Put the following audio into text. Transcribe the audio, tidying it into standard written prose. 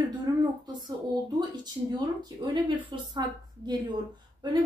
Dönüm noktası olduğu için diyorum ki öyle bir fırsat geliyor. Öyle